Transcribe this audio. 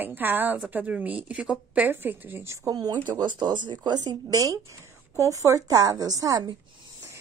Em casa pra dormir. E ficou perfeito, gente. Ficou muito gostoso. Ficou, assim, bem confortável, sabe?